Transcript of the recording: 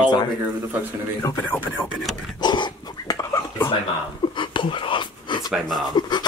All over here, who the fuck's going to be? Open it, open it, open it, open it. Oh my God. It's my mom. Pull it off. It's my mom.